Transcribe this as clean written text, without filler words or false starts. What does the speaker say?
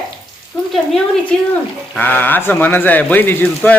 तुमच्या मेवणी चिजून. हा, असं म्हणायचं आहे बहिणीची तो.